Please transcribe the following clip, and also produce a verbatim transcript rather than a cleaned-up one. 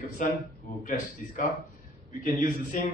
Jacobson, who crashed his car. We can use the same.